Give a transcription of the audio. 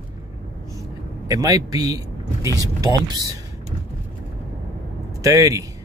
It might be these bumps. 30.